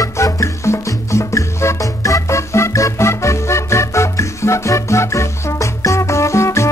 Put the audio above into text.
(no speech)